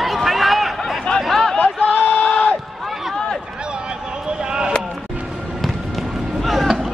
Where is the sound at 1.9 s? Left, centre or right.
Left.